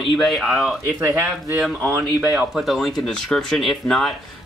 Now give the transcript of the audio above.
eBay. If they have them on eBay, I'll put the link in the description. If not,